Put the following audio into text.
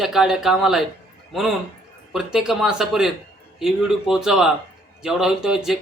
काड्या कामाला आहेत. म्हणून प्रत्येक माणसापर्यंत हे व्हिडिओ पोहोचवा, जेवढा होईल तेवढा जे.